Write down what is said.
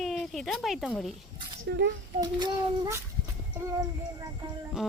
இதுதான் பைத்தங்குடி.